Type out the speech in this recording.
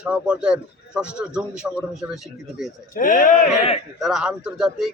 পর্যায়ের সশস্ত্র জঙ্গি সংগঠন হিসেবে স্বীকৃতি পেয়েছে। তারা আন্তর্জাতিক।